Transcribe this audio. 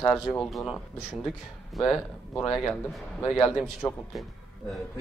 Tercih olduğunu düşündük ve buraya geldim. Ve geldiğim için çok mutluyum.